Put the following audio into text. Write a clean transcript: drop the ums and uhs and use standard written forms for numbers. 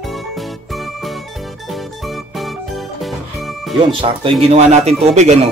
Yun, sakto yung ginawa natin tubig, ano.